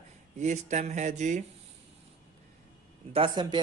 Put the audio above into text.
ये इस टाइम है जी 10 एम्पियर।